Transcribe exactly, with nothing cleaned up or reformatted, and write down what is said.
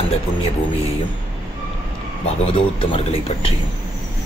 அந்த புண்ணிய பூமியையும் பகவதோத்தமர்களை பற்றியும்.